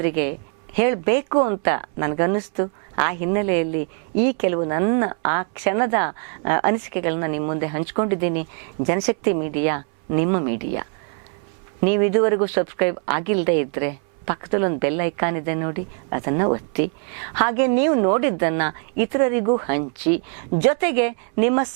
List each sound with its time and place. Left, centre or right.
0.0 s speech: centre